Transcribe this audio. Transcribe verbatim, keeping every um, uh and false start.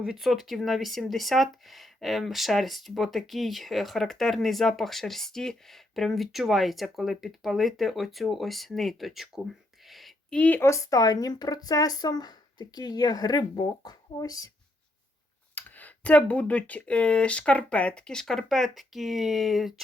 Відсотків на вісімдесят шерсть, бо такий характерний запах шерсті прям відчувається, коли підпалити оцю ось ниточку. І останнім процесом такий є грибок. Ось. Це будуть шкарпетки. Шкарпетки.